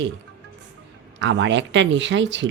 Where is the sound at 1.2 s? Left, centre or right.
Right.